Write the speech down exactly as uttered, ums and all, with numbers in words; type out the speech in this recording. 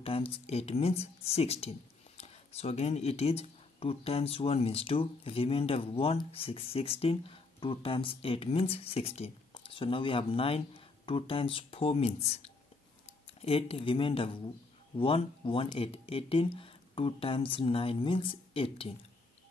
Times eight means sixteen. So again it is two times one means two, remainder one, six, sixteen, two times eight means sixteen. So now we have nine, two times four means eight, remainder one, one, eight, eighteen, two times nine means eighteen.